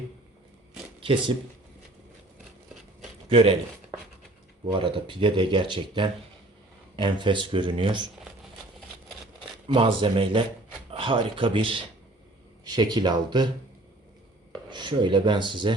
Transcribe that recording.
Kesip görelim. Bu arada pide de gerçekten enfes görünüyor. Malzemeyle harika bir şekil aldı. Şöyle ben size